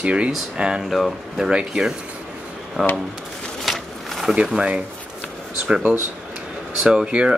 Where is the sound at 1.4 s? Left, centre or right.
Centre.